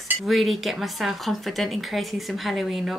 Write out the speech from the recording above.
Really get myself confident in creating some Halloween looks.